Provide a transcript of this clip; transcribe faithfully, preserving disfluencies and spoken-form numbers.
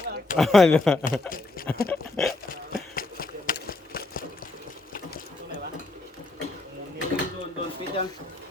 โดนโดนปิดยัง